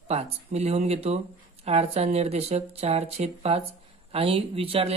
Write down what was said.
5. मी लिहून घेतो, आरचा निर्देशक 4/5 आणि विचारले.